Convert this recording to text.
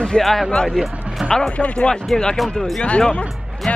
I have no idea. I don't come to watch games. I come to, you know.